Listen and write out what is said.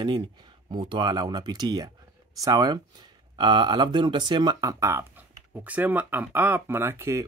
Nini? Mutwala, unapitia. Sawa? Alafu then utasema "I'm up." Ukisema "I'm up", manake.